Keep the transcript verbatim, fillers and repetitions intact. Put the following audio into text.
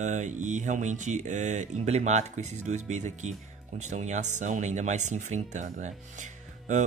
E realmente é emblemático esses dois Beys aqui quando estão em ação, né? Ainda mais se enfrentando, né? Uh,